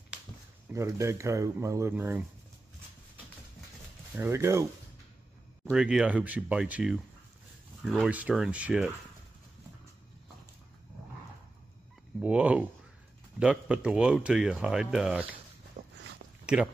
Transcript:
Got a dead coyote in my living room. There they go. Riggy, I hope she bites you. You're always stirring shit. Whoa. Duck put the woe to you. Hi, Duck. Get up.